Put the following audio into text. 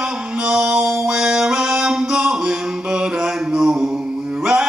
Don't know where I'm going, but I know where.